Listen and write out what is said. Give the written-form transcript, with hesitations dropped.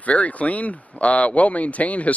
Very clean, well maintained.